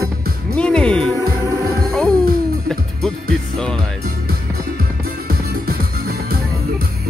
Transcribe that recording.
Mini! Oh, that would be so nice.